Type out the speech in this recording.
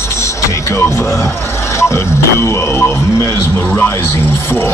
Take over. A duo of mesmerizing force.